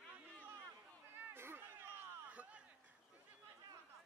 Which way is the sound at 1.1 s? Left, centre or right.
Right.